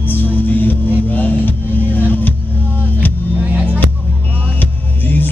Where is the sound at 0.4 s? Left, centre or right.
Left.